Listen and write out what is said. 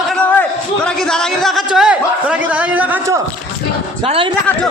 কেন? তোরা কি দাদাগিরি দেখাচ্ছ? তোরা কি দাদাগিরি দেখাচ্ছ? দাদাগিরি দেখাচ্ছ?